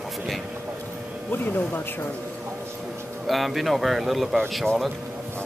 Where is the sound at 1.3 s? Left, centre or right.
Left.